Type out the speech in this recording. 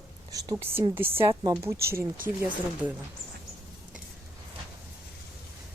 Штук 70, мабуть, черенків я зробила.